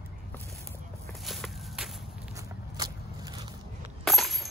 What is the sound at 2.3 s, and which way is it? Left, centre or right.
Walk, centre.